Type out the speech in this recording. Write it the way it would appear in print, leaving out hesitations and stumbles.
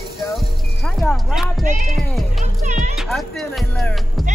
How y'all ride that thing? I still ain't learned.